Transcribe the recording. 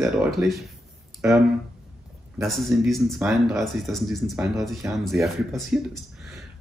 Sehr deutlich, dass in diesen 32 Jahren sehr viel passiert ist.